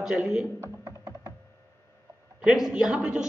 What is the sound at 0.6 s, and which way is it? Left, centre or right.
Computer keyboard, right.